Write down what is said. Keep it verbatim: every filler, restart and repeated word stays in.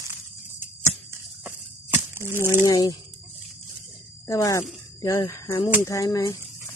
หน่วยใหญ่ แต่ว่าเดี๋ยวหามุมท้ายไหม